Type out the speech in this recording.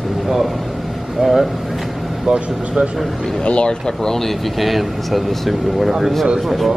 Oh, all right. Large super special? A large pepperoni if you can, instead of the soup or whatever. I mean, yeah, that's no problem.